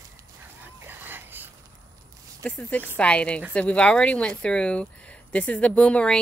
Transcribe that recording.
Oh my gosh. This is exciting. So we've already went through. This is the boomerang.